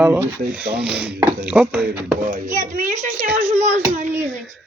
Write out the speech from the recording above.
Ріже, та й там ріже, та й Оп. Та й рубає. Дід, мені щось невозможно лізать.